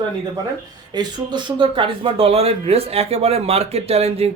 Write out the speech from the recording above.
নিতে পারেন। এই সুন্দর সুন্দর কারিজমা ডলারের ড্রেস একেবারে মার্কেট চ্যালেঞ্জিং।